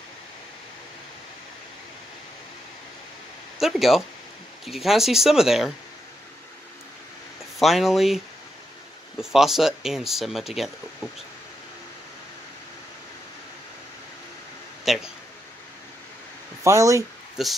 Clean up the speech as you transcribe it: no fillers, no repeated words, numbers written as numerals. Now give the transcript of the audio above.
There we go. You can kind of see Simba there. Finally, Mufasa and Simba together. Oops. There we go. And finally, the